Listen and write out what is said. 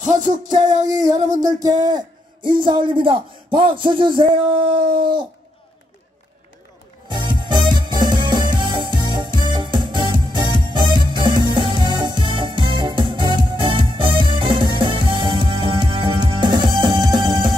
하숙자 형이 여러분들께 인사 올립니다. 박수 주세요.